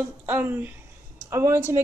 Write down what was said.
I wanted to make